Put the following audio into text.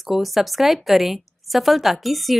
को सब्सक्राइब करें। सफलता की सीढ़ी।